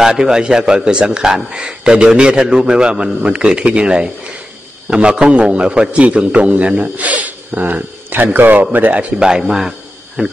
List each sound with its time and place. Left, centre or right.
0.0 s a man's voice: centre; by 9.0 s right
9.2 s a man's voice: centre